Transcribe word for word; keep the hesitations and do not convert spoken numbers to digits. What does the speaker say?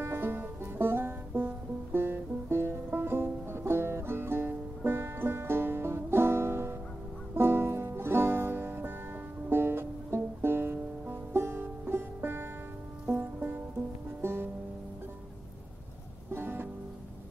(no speech)